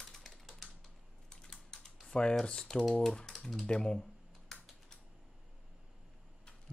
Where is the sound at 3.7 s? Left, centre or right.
Left.